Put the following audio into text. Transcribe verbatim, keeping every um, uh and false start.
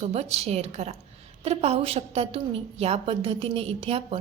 सोबत शेअर करा. तर पाहू शकता तुम्ही, या पद्धतीने इथे आपण.